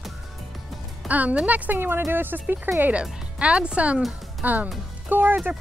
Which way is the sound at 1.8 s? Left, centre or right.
Right.